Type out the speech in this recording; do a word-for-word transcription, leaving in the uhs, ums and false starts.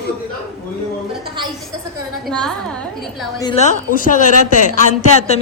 आता हा इथे कसं करणार ते मला सांग. क्लिप लावायचं. दिलं, उषा घरात आहे, आणते आता.